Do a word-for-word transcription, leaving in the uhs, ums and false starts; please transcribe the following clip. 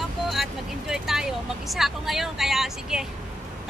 Ako at mag-enjoy tayo. Mag-isa ako ngayon, kaya sige.